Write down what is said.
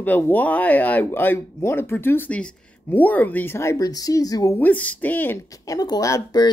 About why I want to produce more of these hybrid seeds that will withstand chemical outbursts.